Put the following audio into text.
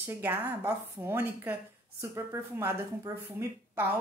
Chegar bafônica, super perfumada, com perfume.